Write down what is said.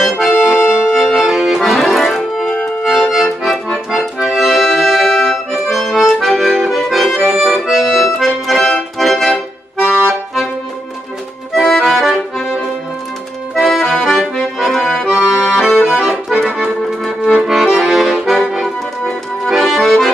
(no speech)